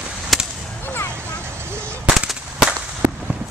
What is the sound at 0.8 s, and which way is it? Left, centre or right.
Vehicle, left.